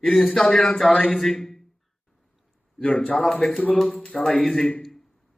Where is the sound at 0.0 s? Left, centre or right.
Centre.